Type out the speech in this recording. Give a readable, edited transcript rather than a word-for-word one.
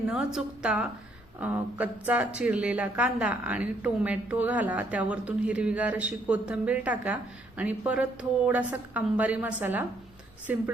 न चुकता कच्चा चिरलेला कांदा आणि टोमॅटो घाला. त्यावरतून हिरवीगार अशी कोथिंबीर टाका आणि परत थोडासा अंबारी मसाला. सिंपल.